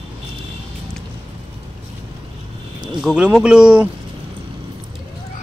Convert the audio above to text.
গুগলু মুগলু।